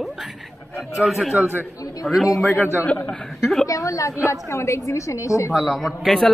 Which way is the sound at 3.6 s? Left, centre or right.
Left.